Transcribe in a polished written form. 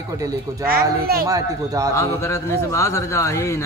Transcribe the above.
कुटिली कुचाली कुमति कुचाती। अब करत निस बासर जाही।